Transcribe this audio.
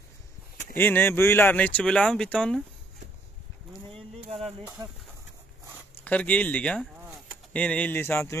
Eni bo'ylari nechi bo'ladimi betonni? Eni 50, balandligi 40. 40 50 ha? Eni 50 sm.